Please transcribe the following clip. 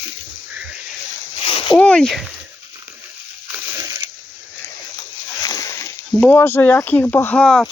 Ой! Боже, як їх багато.